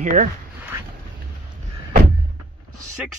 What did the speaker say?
Here. 6.